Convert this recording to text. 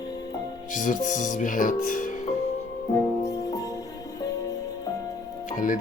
Cızırtısız bir hayat.